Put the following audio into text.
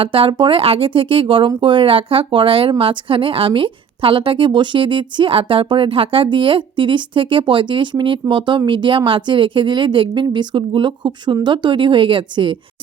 আর তারপরে আগে থেকেই গরম করে রাখা কড়াইয়ের মাঝখানে আমি থালাটাকে বসিয়ে দিচ্ছি। আর তারপরে ঢাকা দিয়ে 30 থেকে 35 মিনিট মতো মিডিয়াম আঁচে রেখে দিলেই দেখবেন বিস্কুটগুলো খুব সুন্দর তৈরি হয়ে গেছে।